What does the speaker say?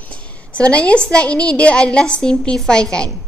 Sebenarnya slide ini dia adalah simplify kan.